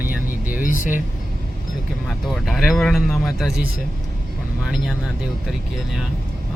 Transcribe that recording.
વાણિયાની દેવી છે. જો કે માં તો 18 વર્ણના માતાજી છે, પણ વાણિયાના દેવ તરીકે ત્યાં.